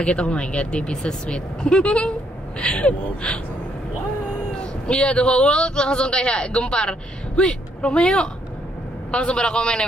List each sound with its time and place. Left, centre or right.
0.0 s a man's voice: left
4.6 s a man's voice: left